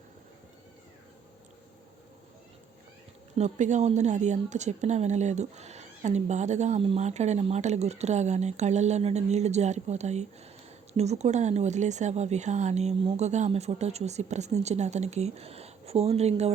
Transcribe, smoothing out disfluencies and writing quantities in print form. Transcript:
నొప్పిగా ఉందని అది ఎంత చెప్పినా వినలేదు అని బాధగా ఆమె మాట్లాడిన మాటలు గుర్తురాగానే కళ్ళల్లో నుండి నీళ్లు జారిపోతాయి. నువ్వు కూడా నన్ను వదిలేశావా విహా అని మూగగా ఆమె ఫోటో చూసి ప్రశ్నించిన అతనికి ఫోన్ రింగవడం.